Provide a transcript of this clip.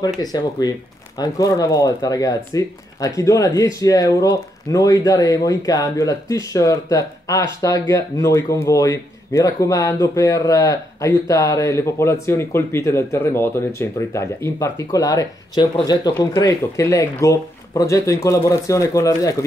Perché siamo qui? Ancora una volta, ragazzi, a chi dona 10 euro noi daremo in cambio la t-shirt hashtag noi con voi. Mi raccomando, per aiutare le popolazioni colpite dal terremoto nel centro Italia. In particolare c'è un progetto concreto che leggo, progetto in collaborazione con la... Ecco,